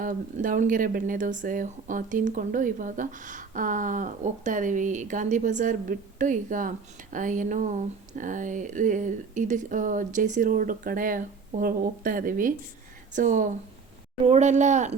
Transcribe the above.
ದಾವಣಗೆರೆ ಬೆಣ್ಣೆ ದೋಸೆ ತಿಂದ್ಕೊಂಡು ಇವಾಗ ಹೋಗ್ತಾ ಇದ್ದೀವಿ. ಗಾಂಧಿ ಬಜಾರ್ ಬಿಟ್ಟು ಈಗ ಏನೋ ಇದು JC road ಕಡೆ ಹೋಗ್ತಾ ಇದ್ದೀವಿ. ಸೊ ರೋಡೆಲ್ಲ.